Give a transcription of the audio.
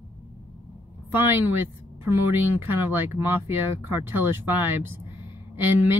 Fine with promoting kind of like mafia cartelish vibes, and